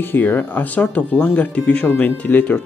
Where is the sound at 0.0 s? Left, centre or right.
Left.